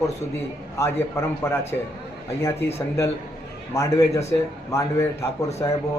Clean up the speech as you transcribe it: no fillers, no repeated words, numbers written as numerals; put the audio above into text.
સુધી આ જે પરંપરા છે, અહીંયાથી સંદલ માંડવે જશે, માંડવે ઠાકોર સાહેબો.